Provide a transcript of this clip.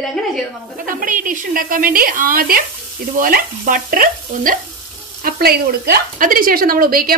ഇതെങ്ങനെ ചെയ്ത് നമുക്ക് നമ്മുടെ ഈ ഡിഷ് ഉണ്ടാക്കാൻ വേണ്ടി ആദ്യം ഇതുപോലെ ബട്ടർ ഒന്ന് അപ്ലൈ ചെയ്ത് കൊടുക്കുക. അതിനുശേഷം നമ്മൾ ഉപയോഗിക്കാൻ